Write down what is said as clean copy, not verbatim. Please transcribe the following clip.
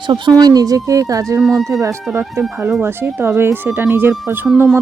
সবসময় নিজেকে কাজের মধ্যে ব্যস্ত রাখতে ভালোবাসি, তবে সেটা নিজের পছন্দ মতো।